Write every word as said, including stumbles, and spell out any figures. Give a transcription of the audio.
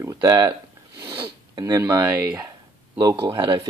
With that, and then my local had I